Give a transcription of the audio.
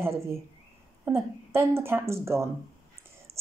Ahead of you. And then the cat was gone.